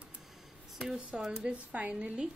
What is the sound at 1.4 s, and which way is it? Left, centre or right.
Speech, right.